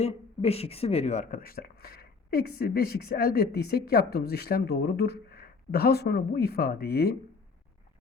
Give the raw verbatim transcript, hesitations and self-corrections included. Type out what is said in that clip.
beş x'i veriyor arkadaşlar. Eksi beş x'i elde ettiysek yaptığımız işlem doğrudur. Daha sonra bu ifadeyi